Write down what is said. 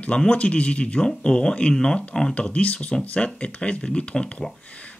La moitié des étudiants auront une note entre 10,67 et 13,33.